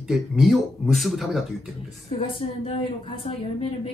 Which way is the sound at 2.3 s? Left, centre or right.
Left.